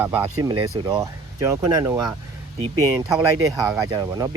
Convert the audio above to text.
ဘာဖြစ်မလဲဆိုတော့ကျွန်တော်ခုနကတော့ဒီပင်ထောက်လိုက်တဲ့ဟာကကြတော့ဗောနော်။